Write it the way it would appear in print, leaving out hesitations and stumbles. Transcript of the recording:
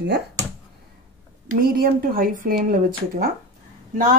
Medium to high ஃப்ளேமில் வச்சுக்கலாம். நான்